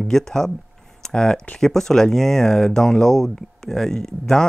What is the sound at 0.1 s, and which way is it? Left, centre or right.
Speech, centre.